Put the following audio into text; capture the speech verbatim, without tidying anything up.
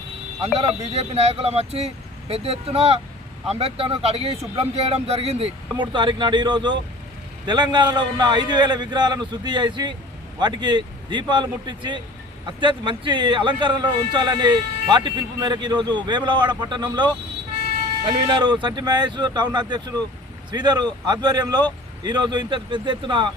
అందరం బీజేపీ నాయకులం వచ్చి పెద్ద ఎత్తున అంబేద్కర్ను కడిగి శుభ్రం చేయడం జరిగింది. మూడు తారీఖు నాడు ఈరోజు తెలంగాణలో ఉన్న ఐదు వేల విగ్రహాలను శుద్ధి చేసి వాటికి దీపాలు ముట్టించి అత్యంత మంచి అలంకరణలో ఉంచాలని పార్టీ పిలుపు మేరకు ఈరోజు వేములవాడ పట్టణంలో కన్వీనరు సంటి మహేష్, టౌన్ అధ్యక్షుడు శ్రీధరు ఆధ్వర్యంలో ఈరోజు ఇంత పెద్ద ఎత్తున.